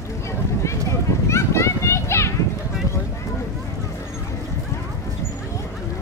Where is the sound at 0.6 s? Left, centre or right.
Left.